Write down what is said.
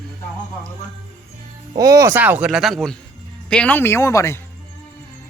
โอ้เศร้าขึ้นแล้วทั้งพุ่นเพลงน้องหมิวบ่นี่